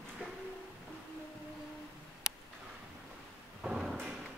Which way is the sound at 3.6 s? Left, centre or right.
Centre.